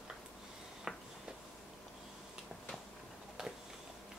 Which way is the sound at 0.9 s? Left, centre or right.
Centre.